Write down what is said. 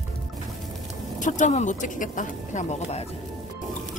초점은 못 지키겠다. 그냥 먹어봐야지.